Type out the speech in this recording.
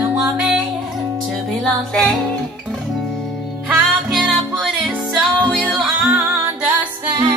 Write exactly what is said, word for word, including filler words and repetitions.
Want me to be lonely? How can I put it so you understand?